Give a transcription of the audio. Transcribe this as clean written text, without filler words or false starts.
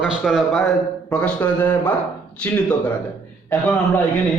প্রকাশ করা যায় বা চিহ্নিত করা যায়। এখন আমরা এখানে।